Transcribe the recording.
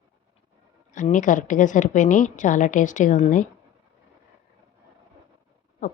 అన్నీ కరెక్ట్గా సరిపోయినాయి, చాలా టేస్టీగా ఉంది.